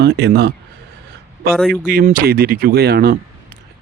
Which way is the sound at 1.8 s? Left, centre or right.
Right.